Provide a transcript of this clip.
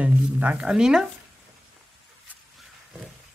Vielen lieben Dank, Aline.